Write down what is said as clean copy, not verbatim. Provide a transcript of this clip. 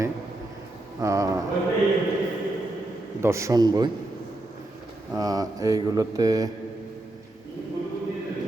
দর্শন বই, এইগুলোতে।